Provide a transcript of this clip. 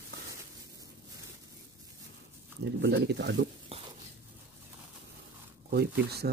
Jadi benda ni kita aduk. Koi pilsa.